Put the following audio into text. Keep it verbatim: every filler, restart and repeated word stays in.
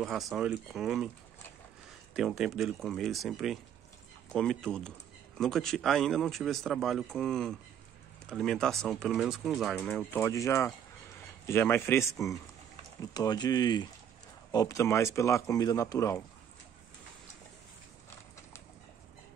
Ração, ele come. Tem um tempo dele comer, ele sempre come tudo. Nunca ti, ainda não tive esse trabalho com alimentação, pelo menos com o Zion, né? O Todd já, já é mais fresquinho. O Todd opta mais pela comida natural.